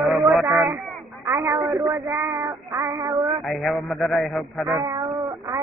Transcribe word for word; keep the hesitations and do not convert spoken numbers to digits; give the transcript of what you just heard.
Rose. I, I have a rose. I have, I have a I have a mother, I have father. I have I.